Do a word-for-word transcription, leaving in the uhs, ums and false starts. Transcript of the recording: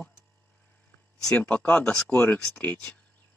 Всем пока, до скорых встреч.